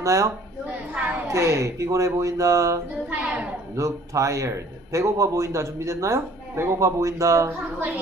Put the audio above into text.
나요? 오케이. 피곤해 보인다. Look tired. Look tired. 배고파 보인다. 준비됐나요? 배고파 보인다.